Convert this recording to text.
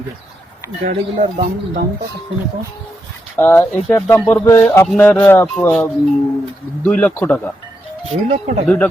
গাড়িগুলোর দামটা কত? এটার দাম পড়বে আপনার 2 লক্ষ টাকা। 2 লক্ষ টাকা? 2।